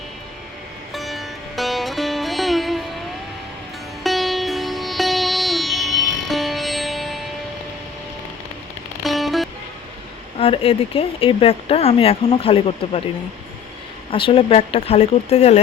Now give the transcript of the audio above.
আর এদিকে এই ব্যাগটা আমি এখনও খালি করতে পারিনি। আসলে ব্যাগটা খালি করতে গেলে।